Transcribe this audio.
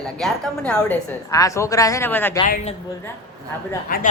ગાર કા મને આવડે છે. આ છોકરા છે ને બધા ગાળ નથી બોલતા, આ બધા આડા.